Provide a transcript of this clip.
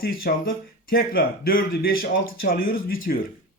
6'yı çaldık. Tekrar 4'ü 5'i 6 çalıyoruz, bitiyor.